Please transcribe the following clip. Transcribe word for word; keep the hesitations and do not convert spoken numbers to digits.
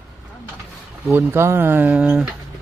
Buôn có.